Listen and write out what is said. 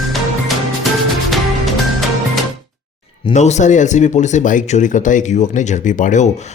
Navsari LCB પોલીસે bike ચોરી કરતા એક યુવકને ઝડપી પાડ્યો.